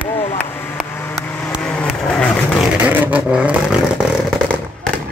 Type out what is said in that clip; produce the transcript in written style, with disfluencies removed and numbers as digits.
Vola.